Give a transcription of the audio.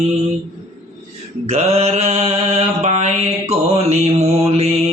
घर बायकोनी मुले.